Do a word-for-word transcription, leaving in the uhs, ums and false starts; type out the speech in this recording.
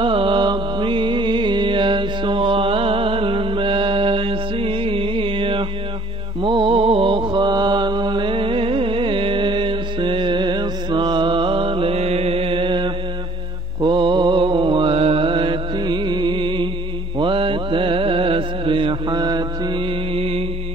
ربي يسوع المسيح مخلص الصالح، قوتي وتسبحتي.